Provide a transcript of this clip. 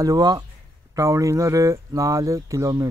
ആലുവ ടൗണിൽ നിന്നൊരു 4 കിലോമീറ്റർ.